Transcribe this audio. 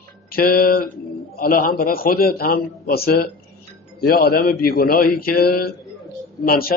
که حالا هم برای خودت هم واسه یه آدم بی‌گناهی که منشأ.